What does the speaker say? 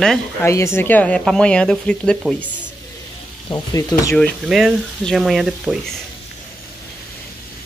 Né? Aí esses aqui, ó, é pra amanhã, eu frito depois. Então, frito os de hoje primeiro, os de amanhã depois.